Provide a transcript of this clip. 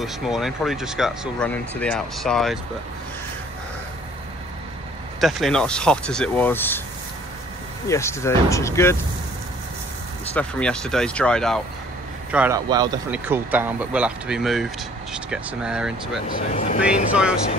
This morning, probably just got all running to the outside, but definitely not as hot as it was yesterday, which is good. The stuff from yesterday's dried out well, definitely cooled down, but will have to be moved just to get some air into it. So the beans oil, so you